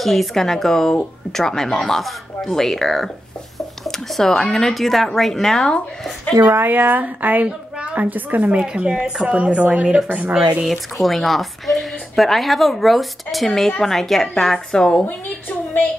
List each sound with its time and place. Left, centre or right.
0.0 s a woman's voice: centre
6.5 s speech: right
10.6 s a woman's voice: centre